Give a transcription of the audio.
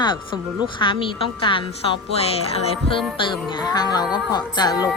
สมมติลูกค้ามีต้องการซอฟต์แวร์อะไรเพิ่มเติมเนี่ยทางเราก็พอจะลง